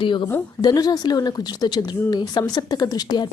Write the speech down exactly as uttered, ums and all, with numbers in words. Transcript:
యోగము. ధనురాశిలో ఉన్న కుజుడితో చంద్రుని సంసప్తక దృష్టి.